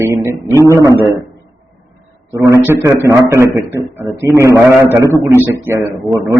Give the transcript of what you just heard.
செய்கின்றேன். நீங்களும் அந்த துருவ நட்சத்திரத்தின் ஆற்றலை பெற்று அந்த தீமைகள் வராத தடுக்கக்கூடிய சக்தியாக ஒவ்வொரு நொடி.